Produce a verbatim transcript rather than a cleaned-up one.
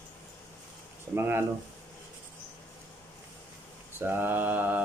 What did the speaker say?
Sa mga ano, sa.